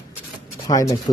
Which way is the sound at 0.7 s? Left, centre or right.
Centre.